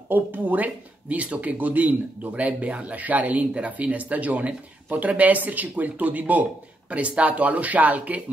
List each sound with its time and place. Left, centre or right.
0.1 s speech: right